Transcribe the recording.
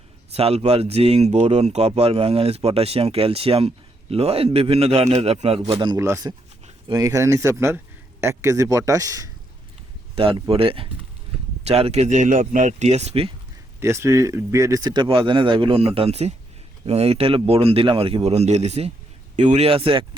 Sulphur, zinc, boron, copper, manganese, potassium, calcium, লোহা, বিভিন্ন ধরনের আপনার উপাদানগুলো আছে। এবং এখানে নিচে আপনার 1 কেজি পটাশ, তারপরে 4 কেজি হলো আপনার টিএসপি। টিএসপি বিএডিসিটা পাওয়া যায় না, তাই বলে অন্য টানছি। এবং এইটা হলো বোরন দিলাম আর কি, বোরন দিয়ে দিছি। ইউরিয়া আছে 1।